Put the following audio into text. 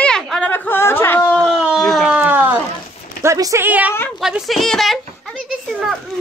And I'm a cordial. Let me sit here. Let me sit here then. I mean, this is not.